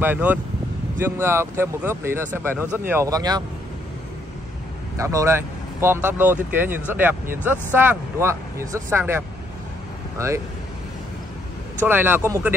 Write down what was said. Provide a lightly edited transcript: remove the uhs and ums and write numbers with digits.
Bền hơn. Riêng thêm một cái lớp nỉ là sẽ bền hơn rất nhiều các bác nhá. Táp lô đây, form táp lô thiết kế nhìn rất đẹp, nhìn rất sang đúng không ạ? Nhìn rất sang đẹp. Đấy. Chỗ này là có một cái.